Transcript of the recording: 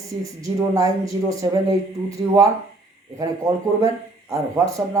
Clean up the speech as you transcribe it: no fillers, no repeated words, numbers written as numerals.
609078231, এখানে কল করবেন। আর হোয়াটসঅ্যাপ।